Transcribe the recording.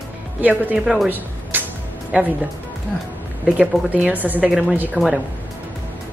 E é o que eu tenho pra hoje. É a vida. Daqui a pouco eu tenho 60 gramas de camarão.